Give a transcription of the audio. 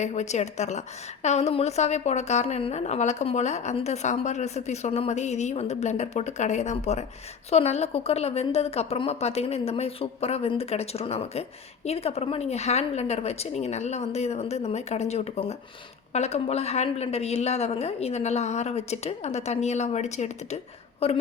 வேக வச்சு எடுத்துடலாம். நான் வந்து முழுசாகவே போட காரணம் என்னென்னா, நான் வழக்கம் போல் அந்த சாம்பார் ரெசிபி சொன்ன மாதிரியே இதையும் வந்து பிளெண்டர் போட்டு கடைய தான் போகிறேன். ஸோ நல்லா குக்கரில் வெந்ததுக்கு அப்புறமா பார்த்திங்கன்னா இந்த மாதிரி சூப்பராக வெந்து கிடச்சிரும் நமக்கு. இதுக்கப்புறமா நீங்கள் ஹேண்ட் பிளெண்டர் வச்சு நீங்கள் நல்லா வந்து இதை வந்து இந்த மாதிரி கடைஞ்சி விட்டுக்கோங்க. வழக்கம் போல் ஹேண்ட் பிளெண்டர் இல்லாதவங்க இதை நல்லா ஆற வச்சுட்டு அந்த தண்ணியெல்லாம் வடித்து எடுத்துகிட்டு ஒரு